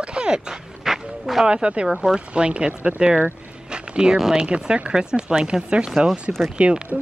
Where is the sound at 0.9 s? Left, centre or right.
Centre.